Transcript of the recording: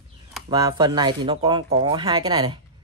Và phần này thì nó có hai cái này này.